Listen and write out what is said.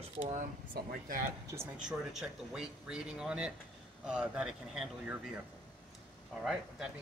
For them, something like that. Just make sure to check the weight rating on it, that it can handle your vehicle. All right, with that being